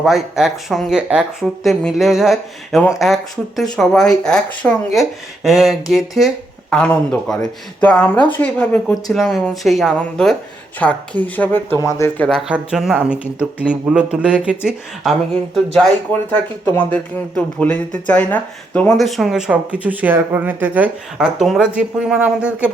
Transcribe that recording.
সবাই একসঙ্গে এক সূত্রে মিলে যায় এবং এক সূত্রে সবাই একসঙ্গে গেঁথে আনন্দ করে। তো আমরাও সেইভাবে করছিলাম এবং সেই আনন্দের সাক্ষী হিসাবে তোমাদেরকে রাখার জন্য আমি কিন্তু ক্লিপগুলো তুলে রেখেছি। আমি কিন্তু যাই করে থাকি তোমাদের কিন্তু ভুলে যেতে চাই না, তোমাদের সঙ্গে সব কিছু শেয়ার করে নিতে চাই। আর তোমরা যে পরিমাণ আমাদেরকে।